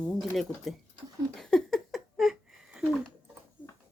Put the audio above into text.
மூஞ்சிலே குத்து.